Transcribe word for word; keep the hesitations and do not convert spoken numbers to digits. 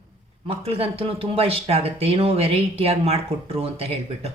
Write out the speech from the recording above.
ಮಕ್ಳಿಗಂತೂ ತುಂಬ ಇಷ್ಟ ಆಗುತ್ತೆ, ಏನೋ ವೆರೈಟಿಯಾಗಿ ಮಾಡಿಕೊಟ್ರು ಅಂತ ಹೇಳಿಬಿಟ್ಟು.